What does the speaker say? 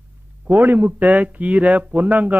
கோழி முட்டை, கீரை, பொன்னாங்கா.